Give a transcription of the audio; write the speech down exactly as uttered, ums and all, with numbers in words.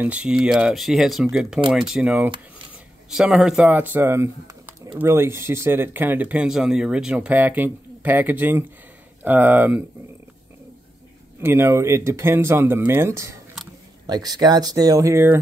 And she, uh, she had some good points, you know. Some of her thoughts, um, really, she said it kind of depends on the original packing, packaging. Um, you know, it depends on the mint, like Scottsdale here.